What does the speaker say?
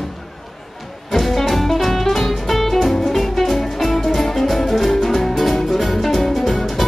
(no speech)